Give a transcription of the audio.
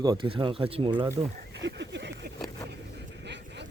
어떻게 생각할지 몰라도.